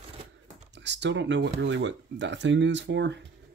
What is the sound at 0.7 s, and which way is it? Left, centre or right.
Speech, right.